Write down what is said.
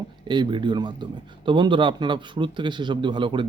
এই ভিডিওর মাধ্যমে। তো বন্ধুরা, আপনারা শুরু থেকে শেষ অবধি ভালো করে।